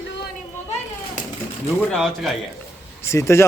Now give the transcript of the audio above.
నువ్వు కూడా రావచ్చుగా అయ్యా. సీతజ.